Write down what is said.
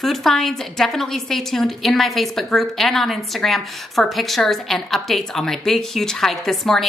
Food finds. Definitely stay tuned in my Facebook group and on Instagram for pictures and updates on my big, huge hike this morning.